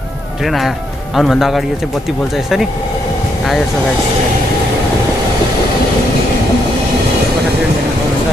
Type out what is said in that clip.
Train आयो, आउनुभन्दा अगाडि यो चाहिँ बत्ती बल्छ यसरी आयो। So guys train देख्न पाउनुहुन्छ।